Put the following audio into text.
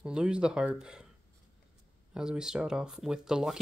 Lose the hope as we start off with the lucky.